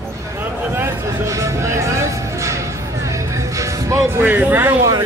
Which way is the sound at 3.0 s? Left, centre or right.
Right.